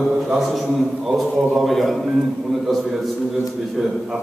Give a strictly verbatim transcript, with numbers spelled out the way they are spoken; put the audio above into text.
Klassischen Ausbauvarianten, ohne dass wir jetzt zusätzliche